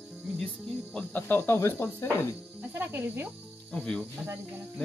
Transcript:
Me disse que talvez pode ser ele. Mas será que ele viu? Não viu.